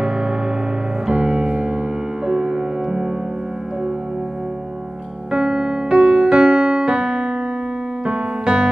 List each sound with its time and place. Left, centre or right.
0.0 s music: right
5.3 s music: centre
8.0 s piano: right